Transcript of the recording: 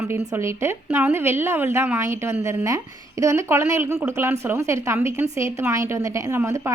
அப்படின்னு சொல்லிட்டு நான் வந்து வெள்ளை அவல் தான் வாங்கிட்டு வந்திருந்தேன். இது வந்து குழந்தைகளுக்கும் கொடுக்கலான்னு சொல்லுவோம். சரி தம்பிக்குன்னு சேர்த்து வாங்கிட்டு வந்துட்டேன். நம்ம வந்து.